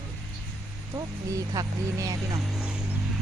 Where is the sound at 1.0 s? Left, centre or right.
Right.